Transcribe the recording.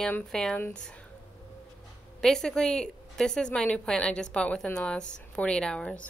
Fans. Basically, this is my new plant I just bought within the last 48 hours.